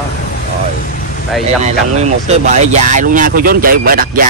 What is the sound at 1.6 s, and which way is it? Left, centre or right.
Speech, right.